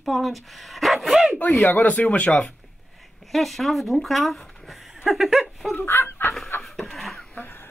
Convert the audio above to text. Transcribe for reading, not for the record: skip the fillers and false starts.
Pólenes. Ui, agora saiu uma chave. É a chave de um carro.